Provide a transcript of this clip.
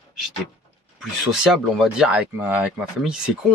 J'étais plus sociable, on va dire, avec ma famille. C'est con.